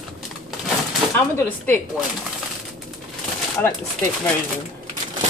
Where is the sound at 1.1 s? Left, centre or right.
Centre.